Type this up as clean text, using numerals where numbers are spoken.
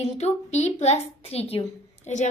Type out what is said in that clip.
Into P plus 3Q। এই যে।